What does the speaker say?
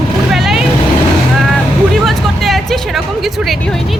দুপুরবেলায় ভুড়ি ভোজ করতে যাচ্ছি, সেরকম কিছু রেডি হয়নি।